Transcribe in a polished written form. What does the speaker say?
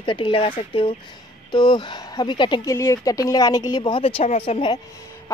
Cutting लगा सकते हो। तो अभी कटिंग लगाने के लिए बहुत अच्छा मौसम है।